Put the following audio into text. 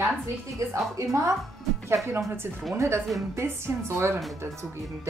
Ganz wichtig ist auch immer, ich habe hier noch eine Zitrone, dass wir ein bisschen Säure mit dazugeben.